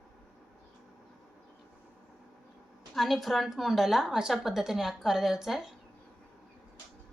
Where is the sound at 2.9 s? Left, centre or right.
Centre.